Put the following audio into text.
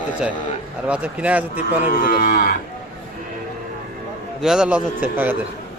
চাই, আর বাচ্চা কিনা আছে 53-এর ভিতরে। 2000 লস হচ্ছে কাকাদের।